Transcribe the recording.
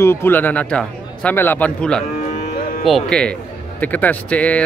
Bulanan ada sampai 8 bulan. Oke, diketes CE.